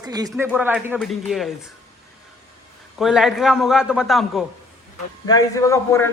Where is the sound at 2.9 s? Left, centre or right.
Centre.